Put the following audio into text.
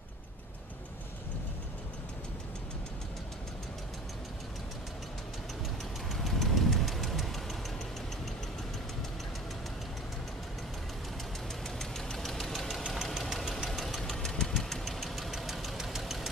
(no speech)